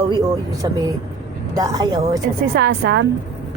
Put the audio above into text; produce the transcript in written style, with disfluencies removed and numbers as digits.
Oh, yung sa may daay, oh. Sa Si Sasan.